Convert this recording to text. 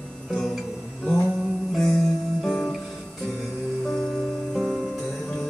모르는 그대를.